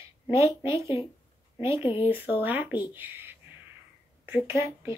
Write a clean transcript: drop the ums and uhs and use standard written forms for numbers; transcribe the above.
Make you so happy. Because.